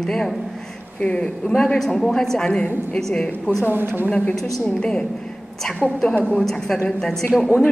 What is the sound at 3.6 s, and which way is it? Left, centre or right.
Speech, right.